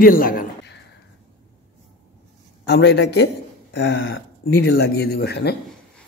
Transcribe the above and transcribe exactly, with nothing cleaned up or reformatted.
Needle লাগানো। আমরা এটাকে নিডেল লাগিয়ে দেবো এখানে।